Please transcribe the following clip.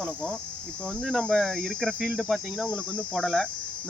வணக்கம். இப்போ வந்து நம்ம இருக்கிற ஃபீல்டு பார்த்தீங்கன்னா உங்களுக்கு வந்து புடலை.